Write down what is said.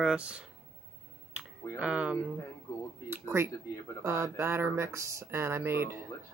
Crepe batter mix, and I made